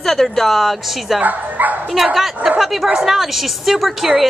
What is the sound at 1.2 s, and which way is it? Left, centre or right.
Speech, right.